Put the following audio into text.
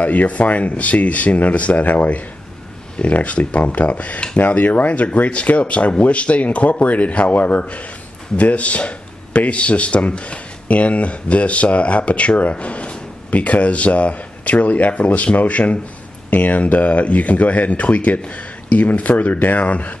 You'll find, see, notice that how it actually bumped up. Now the Orions are great scopes. I wish they incorporated, however, this base system in this Apertura, because it's really effortless motion, and you can go ahead and tweak it even further down.